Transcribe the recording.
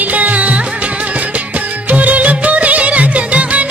කුරුළු පුරේ රජදහනේ.